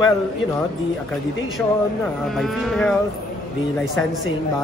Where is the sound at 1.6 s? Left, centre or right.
Centre.